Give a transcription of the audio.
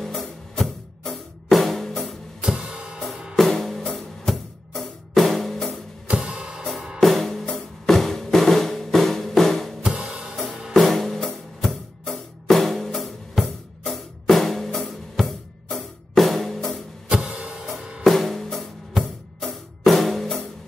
(no speech)